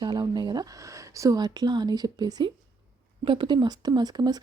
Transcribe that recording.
చాలా ఉన్నాయి కదా. సో అట్లా అని చెప్పేసి, కాకపోతే మస్తు మసక మసక.